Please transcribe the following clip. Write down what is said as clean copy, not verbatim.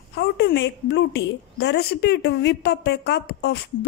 How to make blue tea. The recipe to whip up a cup of